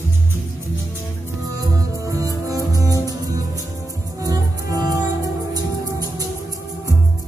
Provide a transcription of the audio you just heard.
(no speech)